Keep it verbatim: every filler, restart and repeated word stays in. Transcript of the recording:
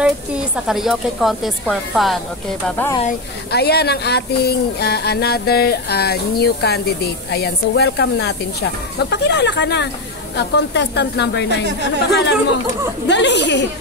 thirty sa karaoke contest for fun. Okay, bye-bye. Ayan ang ating uh, another uh, new candidate. Ayan, so welcome natin siya. Magpakilala ka na. Uh, contestant number nine. Ano pangalan mo? Dali!